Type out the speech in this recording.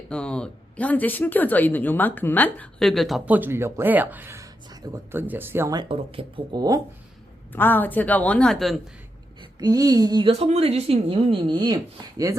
현재 심겨져 있는 요만큼만 흙을 덮어주려고 해요. 자, 이것도 이제 수형을 이렇게 보고, 아, 제가 원하던 이거 선물해 주신 이웃님이 예전.